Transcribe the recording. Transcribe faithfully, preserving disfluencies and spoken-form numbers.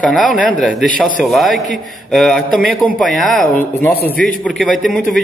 Canal, né, André? Deixar o seu like, uh, também acompanhar os nossos vídeos, porque vai ter muito vídeo.